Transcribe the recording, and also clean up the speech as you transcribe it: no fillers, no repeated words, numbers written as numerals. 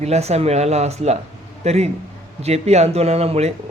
दिलासा मिळाला असला तरी JP आंदोलनामुळे.